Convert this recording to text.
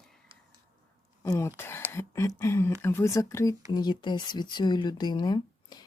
От. Ви закриєтесь від цієї людини.